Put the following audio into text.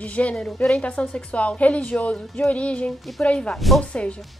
De gênero, de orientação sexual, religioso, de origem e por aí vai. Ou seja,